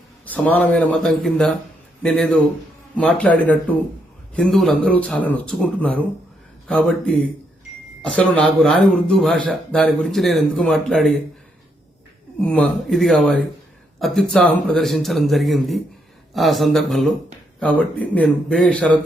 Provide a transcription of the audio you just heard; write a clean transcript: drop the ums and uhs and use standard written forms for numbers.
సమానమైన మతం కింద నేనేదో మాట్లాడినట్టు హిందువులందరూ చాలా నొచ్చుకుంటున్నారు. కాబట్టి అసలు నాకు రాని ఉర్దూ భాష, దాని గురించి నేను ఎందుకు మాట్లాడి ఇది కావాలి, అత్యుత్సాహం ప్రదర్శించడం జరిగింది ఆ సందర్భంలో. కాబట్టి నేను బేషరత్.